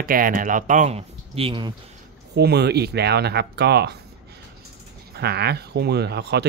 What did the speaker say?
แกนเนี่ยเราต้องยิง คู่มืออีกแล้วนะครับ ก็ หาคู่มือครับเขาจะ